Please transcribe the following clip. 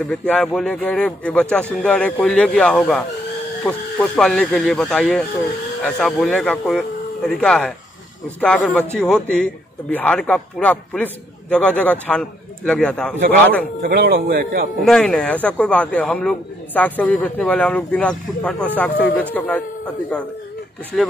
बेटियाँ बोले कि अरे ये बच्चा सुंदर है, कोई ले गया होगा पोस पालने के लिए, बताइए। तो ऐसा बोलने का कोई तरीका है? उसका अगर बच्ची होती तो बिहार का पूरा पुलिस जगह जगह छान लग जाता। झगड़ा वगड़ा हुआ है क्या आपको? नहीं नहीं, ऐसा कोई बात नहीं। हम लोग साग सब्जी बेचने वाले, हम लोग दिन रात फुटपाथ पर साग सब्जी बेच के अपना अति करते। पिछले।